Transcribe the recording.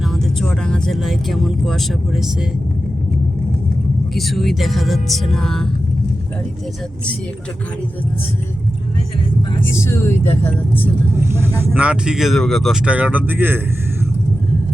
আমাদের চুয়াডাঙ্গা জেলায় কেমন কুয়াশা পড়েছে, কিছুই দেখা যাচ্ছে না। গাড়িতে যাচ্ছি, একটা গাড়ি যাচ্ছে, কিছুই দেখা যাচ্ছে না। না, ঠিক হয়ে যাবে 10টা 11টার দিকে।